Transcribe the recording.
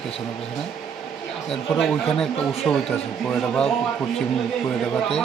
পেছনে পেছনে। এরপরে ওইখানে একটা উৎসব হইতেছে কোয়াডাবা, পশ্চিম কোয়াডাবাতে।